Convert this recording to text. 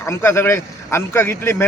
आमकां सगळे आमकां इतली.